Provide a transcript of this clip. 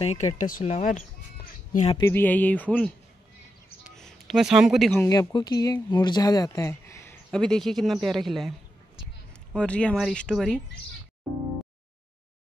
Cactus flower, यहाँ पे भी है यही फूल। तो मैं शाम को दिखाऊंगी आपको कि ये मुरझा जाता है। अभी देखिए कितना प्यारा खिला है। और ये हमारी स्ट्रॉबेरी।